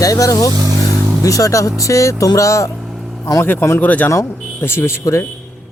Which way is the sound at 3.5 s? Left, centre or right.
Left.